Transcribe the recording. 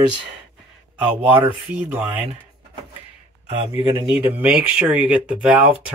Here's a water feed line. You're going to need to make sure you get the valve